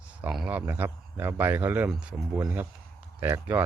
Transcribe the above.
2 รอบนะครับ แล้วใบเขาเริ่มสมบูรณ์ครับ แตกยอด